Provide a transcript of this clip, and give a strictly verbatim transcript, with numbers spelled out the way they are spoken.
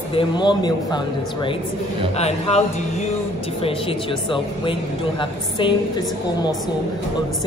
There are more male founders, right? Yeah. And how do you differentiate yourself when you don't have the same physical muscle or the same